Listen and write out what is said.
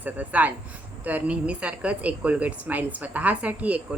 दिसत असाल. तर नेहमीसारखंच एक कोलगेट स्माईल स्वतःसाठी, एक.